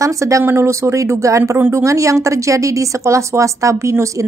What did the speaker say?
Sedang menelusuri dugaan perundungan yang terjadi di sekolah swasta Binus.